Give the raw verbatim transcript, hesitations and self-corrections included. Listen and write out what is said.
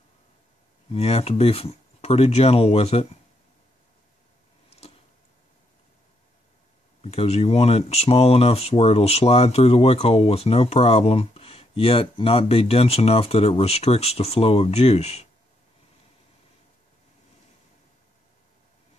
And you have to be pretty gentle with it because you want it small enough where it'll slide through the wick hole with no problem, yet not be dense enough that it restricts the flow of juice.